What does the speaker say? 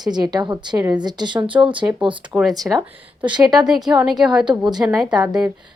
যেটা হচ্ছে রেজিস্ট্রেশন চলছে, পোস্ট করেছিলাম। তো সেটা দেখে অনেকে হয়তো বোঝে নাই, তাদের।